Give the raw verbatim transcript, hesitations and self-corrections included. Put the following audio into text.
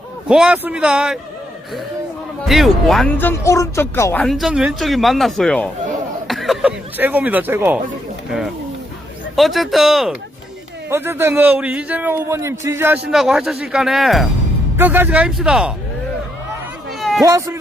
고맙습니다. 이 완전 오른쪽과 완전 왼쪽이 만났어요. 최고입니다, 최고. 예. 어쨌든, 어쨌든 그 우리 이재명 후보님 지지하신다고 하셨으니까네 끝까지 가입시다. 고맙습니다.